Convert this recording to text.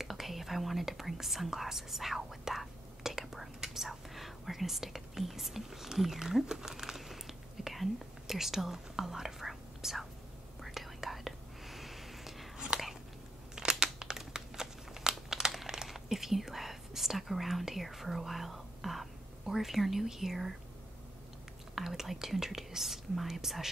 Okay, if I wanted to bring sunglasses, how would that take up room? So we're going to stick these in here. Again, there's still a lot of room, so we're doing good. Okay. If you have stuck around here for a while, um, or if you're new here, I would like to introduce my obsession.